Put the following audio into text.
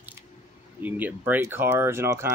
You can get brake cards and all kinds.